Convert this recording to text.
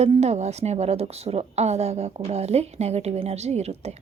ವಾಸನೆ ಬರೋದಕ್ಕೆ ಶುರು ಆದಾಗ ಕೂಡ ಅಲ್ಲಿ ನೆಗೆಟಿವ್ ಎನರ್ಜಿ ಇರುತ್ತೆ.